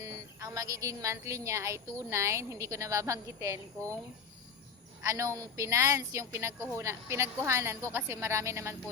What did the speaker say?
Ang magiging monthly niya ay 2,900. Hindi ko na babanggitin kung anong finance yung pinagkuhanan ko kasi marami naman po.